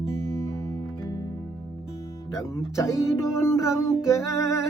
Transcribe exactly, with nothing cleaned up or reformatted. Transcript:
ดังใจโดนรังแก